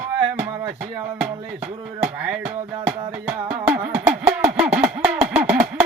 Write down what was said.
મારા શિયાળનો લઈ સુરવીર ભાઈડો દાતારિયા.